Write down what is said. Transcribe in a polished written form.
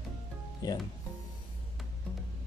Yan.